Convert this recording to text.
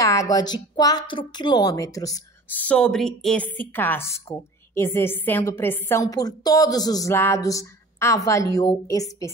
Água de 4 quilômetros sobre esse casco, exercendo pressão por todos os lados, avaliou.